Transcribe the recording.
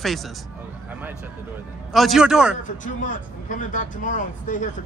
Faces. Oh, I might shut the door then. Oh, it's your door. For 2 months. I'm coming back tomorrow and stay here for.